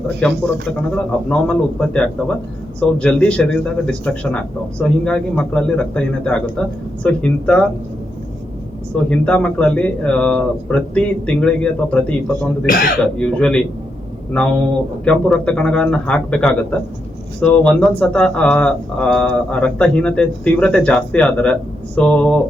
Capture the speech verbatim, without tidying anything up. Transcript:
ಕೆಂಪು ರಕ್ತ ಕಣಗಳು ಅಬ್ನಾರ್ಮಲ್ ಉತ್ಪತ್ತಿ ಆಗ್ತಾವ. ಸೊ ಜಲ್ದಿ ಶರೀರದಾಗ ಡಿಸ್ಟ್ರಕ್ಷನ್ ಆಗ್ತಾವ. ಸೊ ಹಿಂಗಾಗಿ ಮಕ್ಕಳಲ್ಲಿ ರಕ್ತಹೀನತೆ ಆಗುತ್ತ. ಸೊ ಇಂಥ ಸೊ ಇಂಥ ಮಕ್ಕಳಲ್ಲಿ ಆ, ಪ್ರತಿ ತಿಂಗಳಿಗೆ ಅಥವಾ ಪ್ರತಿ ಇಪ್ಪತ್ತೊಂದು ದಿವಸಕ್ಕೆ ಯೂಶ್ವಲಿ ನಾವು ಕೆಂಪು ರಕ್ತ ಕಣಗಳನ್ನ ಹಾಕ್ಬೇಕಾಗತ್ತ. ಸೊ ಒಂದೊಂದ್ ಸತ ಆ ಆ- ಆ ರಕ್ತಹೀನತೆ ತೀವ್ರತೆ ಜಾಸ್ತಿ ಆದ್ರೆ ಸೊ.